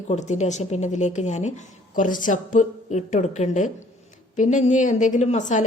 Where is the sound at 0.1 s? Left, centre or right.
Left.